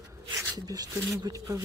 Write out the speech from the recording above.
Себе что-нибудь.